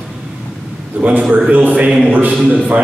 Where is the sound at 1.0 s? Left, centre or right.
Right.